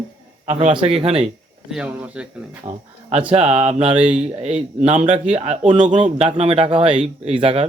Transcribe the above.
আপনার বাসা কি এখানেই? জি, আমার বাসা এখানে। আচ্ছা, আপনার এই নামটা কি অন্য কোনো ডাক নামে ডাকা হয় এই জায়গার?